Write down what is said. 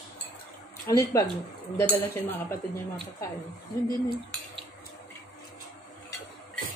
Alit pag dadala siya ng mga kapatid niya yung mga pagkain. Yun din eh.